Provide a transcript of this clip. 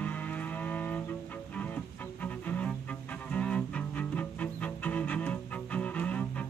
(no speech)